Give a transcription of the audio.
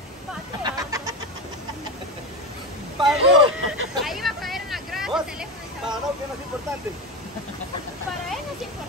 Para no. Ahí va a caer en la grasa el teléfono. Para no, que no es importante. Para él no es importante.